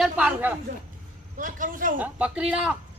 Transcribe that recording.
પારું હેડો. તમારે કરવું છે હું? હા, પકડી લાવો.